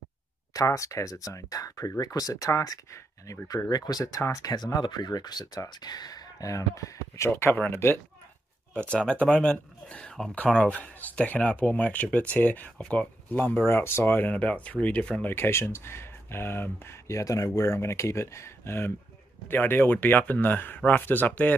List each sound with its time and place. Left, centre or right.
0.5 s speech: left
3.4 s speech: left
4.8 s speech: left
7.3 s speech: left
8.9 s speech: centre
15.2 s speech: left
17.2 s speech: left